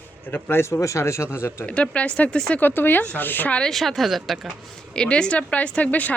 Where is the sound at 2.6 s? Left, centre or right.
Left.